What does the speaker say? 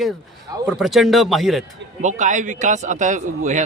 प्रचंड माहीर आहेत. भाऊ, काय विकास आता ह्या?